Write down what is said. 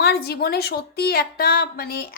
তোমার জীবনে সত্যিই একটা মানে।